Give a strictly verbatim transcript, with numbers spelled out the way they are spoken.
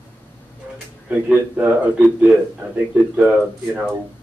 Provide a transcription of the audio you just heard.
Gonna get uh, a good bid. I think that, uh, you know,